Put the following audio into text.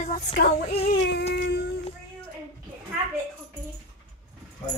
Let's go in. For you and you can have it, okay?